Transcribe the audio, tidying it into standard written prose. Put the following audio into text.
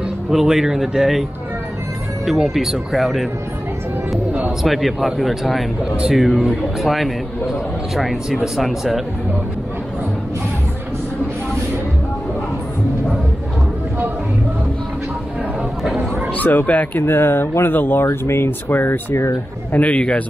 A little later in the day, it won't be so crowded. This might be a popular time to climb it to try and see the sunset. So back in the one of the large main squares here, I know you guys have